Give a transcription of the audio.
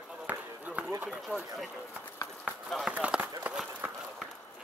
We'll take a charge.